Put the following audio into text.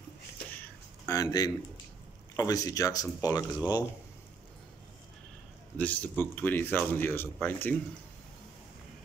And then obviously Jackson Pollock as well. This is the book 20,000 Years of Painting.